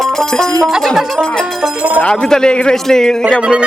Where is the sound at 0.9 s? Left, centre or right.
Centre.